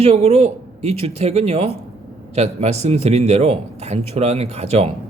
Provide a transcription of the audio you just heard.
적으로 이 주택은요, 자, 말씀드린 대로 단촐한 가정.